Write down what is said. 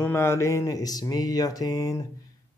Cümelin ismiyyətin.